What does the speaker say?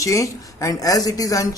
Unchanged, and as it is unchanged.